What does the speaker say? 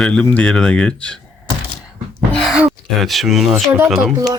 Elim diğerine geç. Evet, şimdi bunu aç bakalım. Sonradan tatlılar.